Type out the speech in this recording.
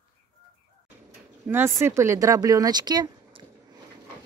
Насыпали дробленочки.